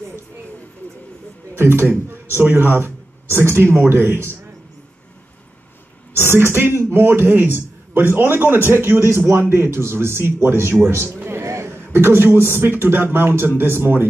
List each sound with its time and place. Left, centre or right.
1.5 s speech: right
6.1 s a man's voice: right
11.4 s a sound: right
12.4 s speech: right